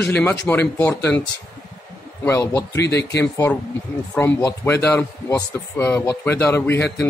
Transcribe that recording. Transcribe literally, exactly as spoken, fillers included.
Usually much more important, well, what tree they came for, from, what weather was the uh, what weather we had in.